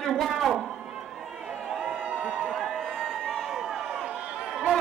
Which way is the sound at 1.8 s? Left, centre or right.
Centre.